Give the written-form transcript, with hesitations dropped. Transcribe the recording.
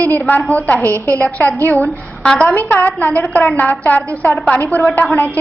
निर्माण होत आहे. हे लक्षात घेऊन आगामी काळात नांदेडकरांना 4 दिवसाआड पाणी पुरवठा होण्याची.